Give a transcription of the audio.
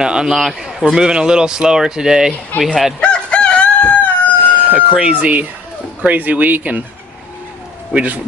Unlock. We're moving a little slower today. We had a crazy, crazy week and we just